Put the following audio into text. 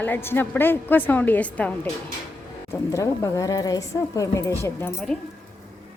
వచ్చినప్పుడే ఎక్కువ సౌండ్ చేస్తూ ఉంటాయి. తొందరగా బగారా రైస్ పొయ్యి మీద వేసేద్దాం మరి.